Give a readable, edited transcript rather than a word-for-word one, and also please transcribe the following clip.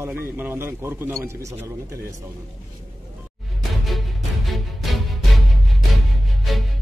మనం అందరం కోరుకుందామని చెప్పి సందర్భంగా తెలియజేస్తా ఉన్నాం.